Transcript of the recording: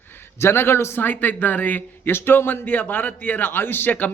ಜನಗಳು ಸಾಯ್ತಾ ಇದ್ದಾರೆ. ಎಷ್ಟೋ ಮಂದಿಯ ಭಾರತೀಯರ ಆಯುಷ್ಯ ಕಮ್ಮಿ.